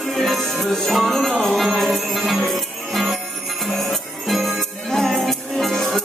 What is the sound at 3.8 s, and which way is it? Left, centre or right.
Music, centre.